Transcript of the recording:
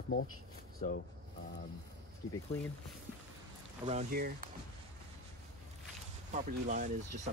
Mulch, so keep it clean around here. Property line is just